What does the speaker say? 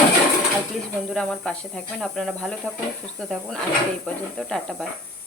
আর please বন্ধুরা আমার পাশে থাকবেন। আপনারা ভালো থাকুন, সুস্থ থাকুন। আজকে এই পর্যন্ত, টাটা, বাই।